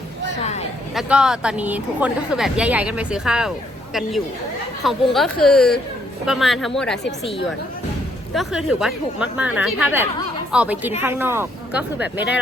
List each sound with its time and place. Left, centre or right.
0.4 s a sound: left
0.9 s speech: centre
4.8 s speech: centre
8.4 s speech: centre